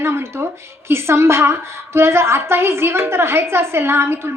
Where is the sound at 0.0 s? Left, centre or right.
Right.